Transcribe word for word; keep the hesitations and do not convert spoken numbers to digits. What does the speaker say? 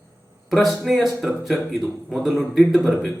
ಪ್ರಶ್ನೆಯ ಸ್ಟ್ರಕ್ಚರ್ ಇದು. ಮೊದಲು ಡಿಡ್ ಬರಬೇಕು.